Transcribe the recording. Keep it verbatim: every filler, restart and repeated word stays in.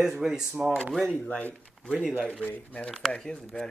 It's really small, really light, really lightweight. Matter of fact, here's the battery.